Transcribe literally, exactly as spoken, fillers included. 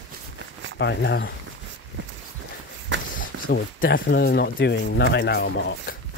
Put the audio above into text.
by now. So we're definitely not doing nine hour mark.